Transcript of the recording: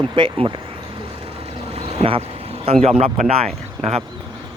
เป๊ะหมด นะครับ ต้องยอมรับกันได้นะครับ